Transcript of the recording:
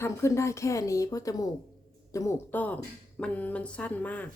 ทำขึ้นได้แค่นี้เพราะจมูกต้อมันสั้นมาก